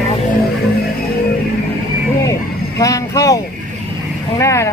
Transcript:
นี่ทางเข้า ข้างหน้านะ